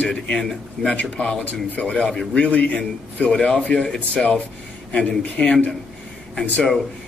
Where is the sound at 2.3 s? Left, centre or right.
Left.